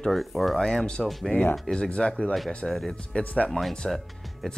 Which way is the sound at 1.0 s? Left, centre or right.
Centre.